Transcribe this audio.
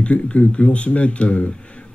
Que l'on se mette.